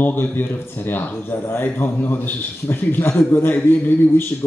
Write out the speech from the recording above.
Много веры в царя. They thought, "I don't know, this is maybe not a good idea. Maybe we should go."